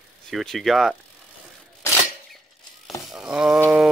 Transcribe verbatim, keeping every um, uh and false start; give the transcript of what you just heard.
See what you got. Oh.